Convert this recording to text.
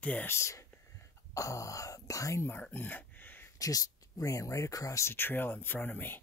This pine marten just ran right across the trail in front of me.